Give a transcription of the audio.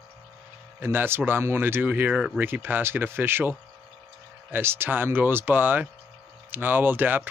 And that's what I'm going to do here at Ricky Paskett Official. As time goes by, I will adapt